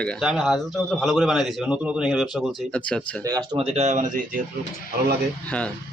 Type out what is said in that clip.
তা আমি 1000 টাকা ভালো করে বানিয়ে দিয়েছি, নতুন নতুন এখানে ব্যবসা করছি। আচ্ছা আচ্ছা। কাস্টমার যেটা মানে যেহেতু ভালো লাগে। হ্যাঁ।